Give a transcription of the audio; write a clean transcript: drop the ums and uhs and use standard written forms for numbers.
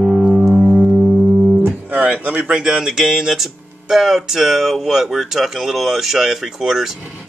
Alright, let me bring down the gain. That's about, what, we're talking a little shy of 3/4.